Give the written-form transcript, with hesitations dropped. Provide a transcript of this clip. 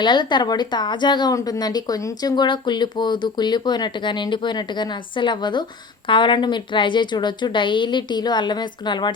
నెలల తరబడి తాజాగా ఉంటుందండి. కొంచెం కూడా కుళ్ళిపోదు, కుళ్ళిపోయినట్టుగా ఎండిపోయినట్టుగా అస్సలు అవ్వదు. కావాలంటే మీరు ట్రై చేసి చూడొచ్చు. డైలీ టీలో అల్లం వేసుకుని అలవాటు.